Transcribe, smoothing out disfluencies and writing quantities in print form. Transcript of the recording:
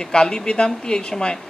কালী বেদান্তি এই সময়।